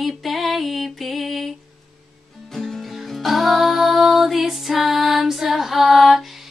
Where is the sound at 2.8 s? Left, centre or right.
Centre.